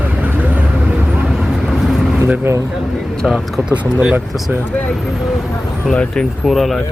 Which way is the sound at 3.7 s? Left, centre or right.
Centre.